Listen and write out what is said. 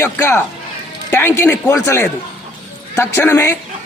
యొక్క ట్యాంకీని కూల్చలేదు. తక్షణమే.